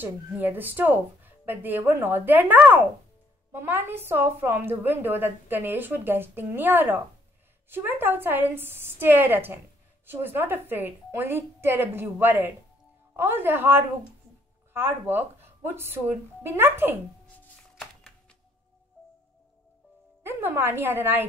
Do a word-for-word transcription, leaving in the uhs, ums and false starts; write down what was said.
Near the stove, but they were not there now. Mamani saw from the window that Ganesh was getting nearer. She went outside and stared at him. She was not afraid, only terribly worried. All their hard, hard work would soon be nothing. Then Mamani had an idea.